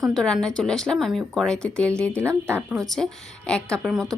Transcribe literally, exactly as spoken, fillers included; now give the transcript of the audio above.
এখন তো রান্নায় চলে আসলাম। আমি কড়াইতে তেল দিয়ে দিলাম, তারপর হচ্ছে এক কাপের মতো।